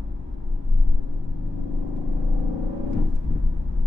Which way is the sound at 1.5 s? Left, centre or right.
Left.